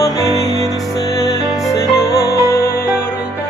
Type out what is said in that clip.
A mí, dice el Señor.